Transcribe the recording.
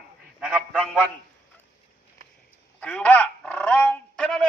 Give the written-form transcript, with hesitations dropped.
นะครับ รางวัล ถือว่ารองชนะเลิศ